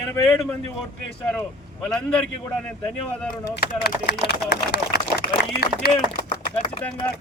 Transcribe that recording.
87 మంది ఓట్లు వేశారు. వాళ్ళందరికీ కూడా నేను ధన్యవాదాలు, నమస్కారాలు తెలియజేస్తా ఉన్నాను. మరి ఈ విజయం ఖచ్చితంగా.